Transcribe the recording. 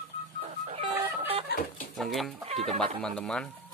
Mungkin di tempat teman-teman.